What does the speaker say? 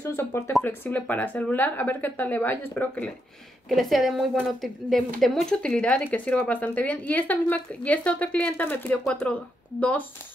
Es un soporte flexible para celular. A ver qué tal le va. Yo espero que le sea de muy buena, de mucha utilidad y que sirva bastante bien. Y esta otra clienta me pidió dos.